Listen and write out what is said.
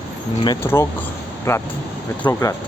Metrograd. Metrograd.